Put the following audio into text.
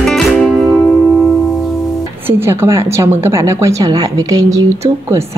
Xin chào các bạn, chào mừng các bạn đã quay trở lại với kênh YouTube của.